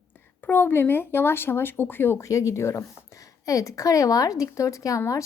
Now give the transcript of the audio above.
Problemi yavaş yavaş okuya okuya gidiyorum. Evet, kare var, dikdörtgen var.